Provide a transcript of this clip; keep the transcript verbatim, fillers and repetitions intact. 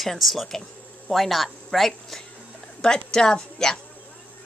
Tense looking. Why not, right? But, uh, yeah.